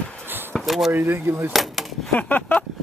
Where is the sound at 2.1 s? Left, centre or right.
Left.